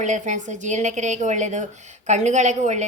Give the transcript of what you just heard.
ಒಳ್ಳೆಯದು ಫ್ರೆಂಡ್ಸ್, ಜೀರ್ಣಕ್ರಿಯೆಗೂ ಒಳ್ಳೆಯದು, ಕಣ್ಣುಗಳಿಗೂ ಒಳ್ಳೆಯದು.